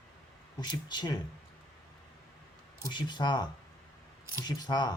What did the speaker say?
97, 94, 94.